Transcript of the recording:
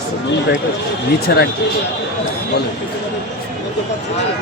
নিচে রাখবে বলেন।